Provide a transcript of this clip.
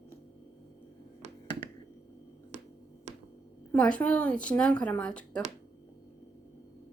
Marshmallow'un içinden karamel çıktı.